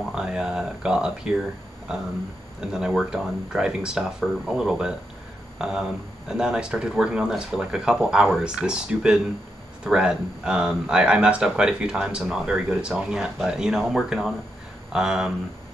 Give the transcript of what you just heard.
I got up here, and then I worked on driving stuff for a little bit. And then I started working on this for like a couple hours, this stupid thread. I messed up quite a few times. I'm not very good at sewing yet, but you know, I'm working on it.